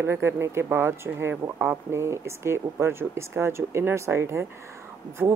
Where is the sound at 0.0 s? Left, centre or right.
Right.